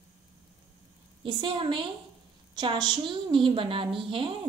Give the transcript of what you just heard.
इसे हमें चाशनी नहीं बनानी है।